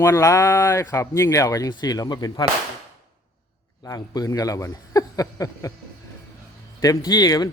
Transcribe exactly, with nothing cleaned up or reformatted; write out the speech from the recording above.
ม่วนหลายครับ ยิ่งแล้วก็ยังซี่แล้วมาเป็นภารกิจ ล้างปืนกันแล้วบัดนี้ เต็มที่ก็เป็น